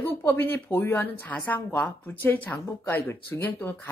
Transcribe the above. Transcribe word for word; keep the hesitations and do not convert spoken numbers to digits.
외국법인이 보유하는 자산과 부채의 장부가액을 증액 또는